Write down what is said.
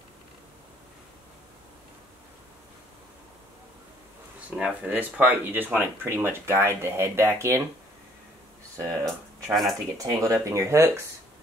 So now for this part, you just want to pretty much guide the head back in. So try not to get tangled up in your hooks.